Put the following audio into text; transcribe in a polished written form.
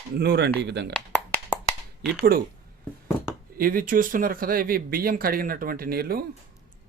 నూరండి ఈ విధంగా. ఇప్పుడు ఇవి చూస్తున్నారు కదా, ఇవి బియ్యం కడిగినటువంటి నీళ్ళు.